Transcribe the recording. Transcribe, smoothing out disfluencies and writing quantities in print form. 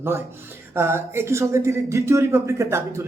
নয়। একই সঙ্গে তিনি দ্বিতীয় রিপাবলিকের দাবি তুলে।